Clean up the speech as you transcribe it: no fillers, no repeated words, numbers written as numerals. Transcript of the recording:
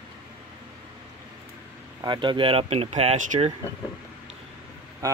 I dug that up in the pasture.